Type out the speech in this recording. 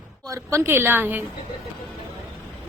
Work पण केलं आहे.